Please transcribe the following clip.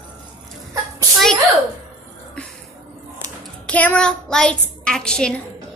Like, camera, lights, action.